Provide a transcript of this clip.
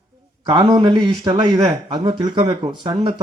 ಕಾನೂನಲ್ಲಿ ಇಷ್ಟೆಲ್ಲ ಇದೆ, ಅದನ್ನು ತಿಳ್ಕೊಬೇಕು. ಸಣ್ಣ.